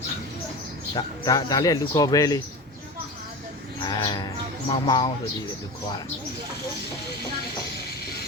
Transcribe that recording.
ဒါလေးလူခေါ်ဘဲလေးအဲမောင်မောင်ဆိုပြီးလူခေါ်ရတာ။